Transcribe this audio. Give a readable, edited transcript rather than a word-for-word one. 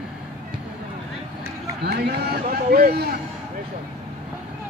Ayo.